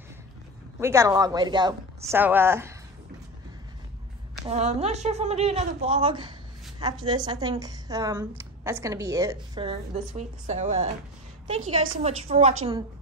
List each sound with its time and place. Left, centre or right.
0.7 s a woman's voice: centre
4.5 s a woman's voice: centre